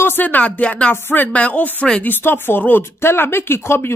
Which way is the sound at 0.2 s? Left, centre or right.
Left.